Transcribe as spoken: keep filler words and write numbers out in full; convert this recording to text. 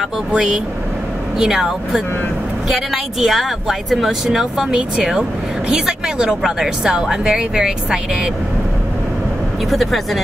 Probably, you know, put get an idea of why it's emotional for me too. He's like my little brother, so I'm very, very excited. You put the present.